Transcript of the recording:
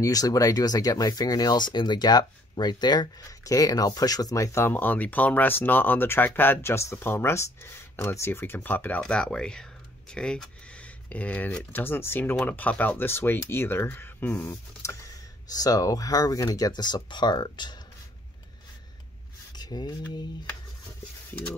Usually what I do is I get my fingernails in the gap right there, okay, and I'll push with my thumb on the palm rest, not on the trackpad, just the palm rest. And let's see if we can pop it out that way. Okay, and it doesn't seem to want to pop out this way either. So how are we going to get this apart? Okay, it feels